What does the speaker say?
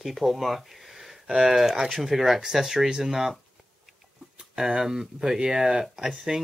Keep all my action figure accessories in that. But yeah, I think.